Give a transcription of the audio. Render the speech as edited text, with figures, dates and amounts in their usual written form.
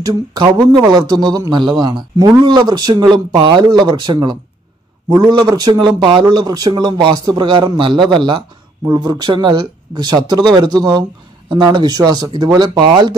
ചുറ്റും കവുങ്ങ് വളർത്തുന്നതും നല്ലതാണ്. മുള്ളുള്ള വൃക്ഷങ്ങളും പാലുള്ള വൃക്ഷങ്ങളും. മുള്ളുള്ള വൃക്ഷങ്ങളും പാലുള്ള വൃക്ഷങ്ങളും വാസ്തുപ്രകാരം നല്ലതല്ല. മുൾവൃക്ഷങ്ങൾ ശത്രുത വരുത്തുന്നതും എന്നാണ് വിശ്വാസം. ഇതുപോലെ പാൽ